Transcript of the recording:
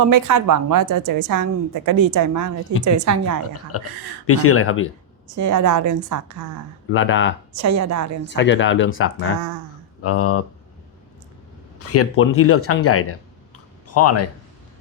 ไม่คาดหวังว่าจะเจอช่าง แต่ก็ดีใจมากเลยที่เจอช่างใหญ่อะค่ะ พี่ชื่ออะไรครับพี่ ชยดาเรืองศักดิ์ค่ะ ลาดา ชยดาเรืองศักดิ์ ชยดาเรืองศักดิ์นะ ค่ะ เหตุผลที่เลือกช่างใหญ่เนี่ยเพราะอะไร?